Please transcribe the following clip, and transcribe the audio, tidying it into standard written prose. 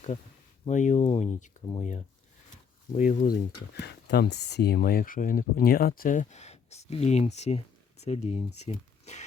Майонечка моя. Боєгузенька. Там Сіма, якщо я не. Ні, а це лінці. Це лінці.